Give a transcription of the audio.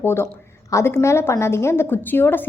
போதும். அதுக்கு மேலே பண்ணாதீங்க. அந்த குச்சியோடு.